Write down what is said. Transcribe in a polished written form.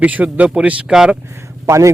বিশুদ্ধ পরিষ্কার পানি।